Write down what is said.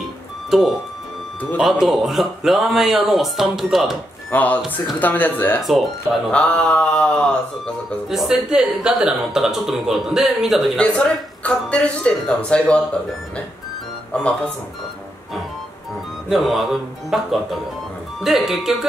と、あとラーメン屋のスタンプカード。ああ、せっかく貯めたやつ。そう。ああ、そっかそっかそっか。で捨ててガテラ乗ったからちょっと向こうだったんで、見た時でそれ買ってる時点で多分財布あったわけだもんね。あ、まあパスモか。うん。でもバッグあったわけだから。で結局。